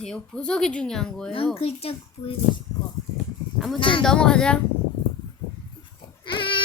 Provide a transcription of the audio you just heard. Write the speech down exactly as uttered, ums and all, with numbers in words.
보석이 중요한 거예요. 난 글자 보이고 싶어. 아무튼 넘어가자.